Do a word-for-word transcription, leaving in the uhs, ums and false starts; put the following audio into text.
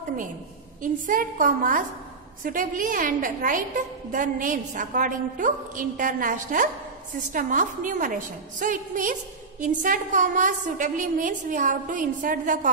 Main. Insert commas suitably and write the names according to International System of Numeration. So it means insert commas suitably means we have to insert the